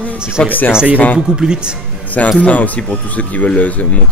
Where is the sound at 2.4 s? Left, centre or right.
Left.